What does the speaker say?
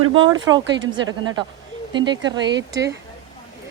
ഒരുപാട് frock items എടുക്കുന്നു കേട്ടോ. ഇതിന്റെയൊക്കെ റേറ്റ്.